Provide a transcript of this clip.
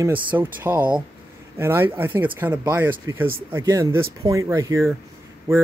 Is so tall, and I think it's kind of biased because, again, this point right here where